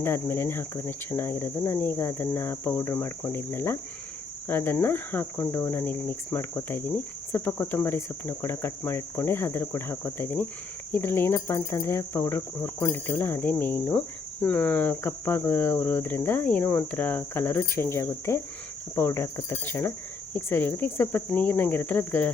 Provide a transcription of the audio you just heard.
ಆದಮೇಲೆ ಹಾಕಿದ್ರೆ ಚೆನ್ನಾಗಿರೋದು. ನಾನೀಗ ಅದನ್ನು ಪೌಡ್ರ್ ಮಾಡ್ಕೊಂಡಿದ್ನಲ್ಲ, ಅದನ್ನು ಹಾಕ್ಕೊಂಡು ನಾನಿಲ್ಲಿ ಮಿಕ್ಸ್ ಮಾಡ್ಕೋತಾ ಇದ್ದೀನಿ. ಸ್ವಲ್ಪ ಕೊತ್ತಂಬರಿ ಸೊಪ್ಪನ್ನು ಕೂಡ ಕಟ್ ಮಾಡಿಟ್ಕೊಂಡೆ, ಅದನ್ನು ಕೂಡ ಹಾಕೋತಾ ಇದ್ದೀನಿ. ಇದರಲ್ಲಿ ಏನಪ್ಪ ಅಂತಂದರೆ ಪೌಡ್ರ್ ಹುರ್ಕೊಂಡಿರ್ತೀವಲ್ಲ, ಅದೇ ಮೇಯ್ನು. ಕಪ್ಪಾಗಿ ಹುರಿಯೋದ್ರಿಂದ ಏನೋ ಒಂಥರ ಕಲರು ಚೇಂಜ್ ಆಗುತ್ತೆ ಪೌಡ್ರ್ ಹಾಕಿದ ತಕ್ಷಣ. ಈಗ ಸರಿ ಆಗುತ್ತೆ. ಈಗ ಸ್ವಲ್ಪ ನೀರಿನಂಗೆ ಇರುತ್ತೆ ಅದು.